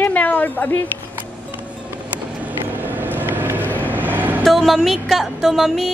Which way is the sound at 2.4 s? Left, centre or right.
Right.